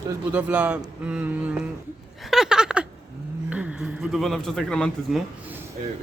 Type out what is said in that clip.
To jest budowla budowana w czasach romantyzmu.